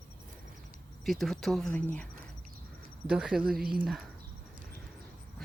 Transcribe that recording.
Підготовлені до Хеллоуіна.